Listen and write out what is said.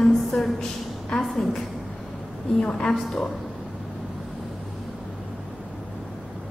Search Ethlink in your App Store.